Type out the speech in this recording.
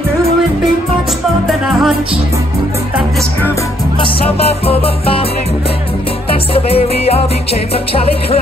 Knew it'd be much more than a hunch that this group must survive for the family. That's the way we all became the Cali.